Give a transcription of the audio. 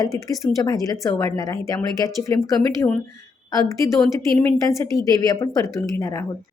तितकीच तुमच्या भाजीला चव वाढणार आहे. त्यामुळे गॅसची फ्लेम कमी ठेवून अगदी 2 ते 3 मिनिटांसाठी ही ग्रेव्ही आपण परतून घेणार आहोत.